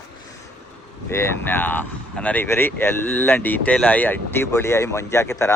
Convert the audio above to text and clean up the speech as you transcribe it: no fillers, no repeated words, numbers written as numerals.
പിന്നെ അന്നേരം ഇവർ എല്ലാം ഡീറ്റെയിലായി അടിപൊളിയായി മൊഞ്ചാക്കി തരാം.